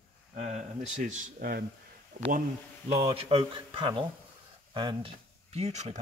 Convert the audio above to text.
And this is one large oak panel and beautifully.